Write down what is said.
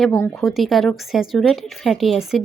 এবং ক্ষতিকারক saturated fatty acid.